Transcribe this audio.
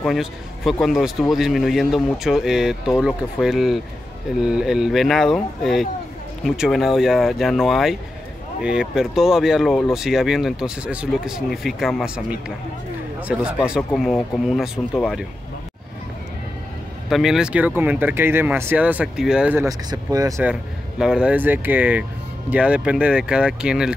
Años fue cuando estuvo disminuyendo mucho todo lo que fue el venado. Mucho venado ya no hay, pero todavía lo sigue habiendo. Entonces eso es lo que significa Mazamitla. Se los paso como un asunto vario. También les quiero comentar que hay demasiadas actividades de las que se puede hacer. La verdad es de que ya depende de cada quien el